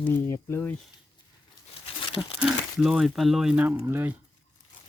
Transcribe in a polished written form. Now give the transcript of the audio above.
เมียบเลย ลอยปลาลอยน้ำเลย